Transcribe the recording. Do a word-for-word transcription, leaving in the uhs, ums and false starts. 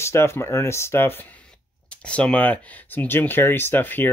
Stuff, my Ernest stuff, some uh, some Jim Carrey stuff here.